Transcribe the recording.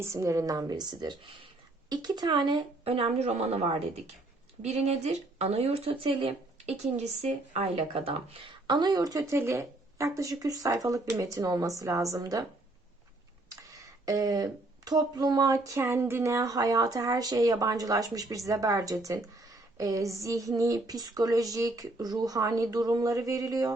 İsimlerinden birisidir. İki tane önemli romanı var dedik. Biri nedir? Anayurt Oteli. İkincisi Aylak Adam. Anayurt Oteli yaklaşık 100 sayfalık bir metin olması lazımdı. Topluma, kendine, hayata, her şeye yabancılaşmış bir Zebercet'in zihni, psikolojik, ruhani durumları veriliyor.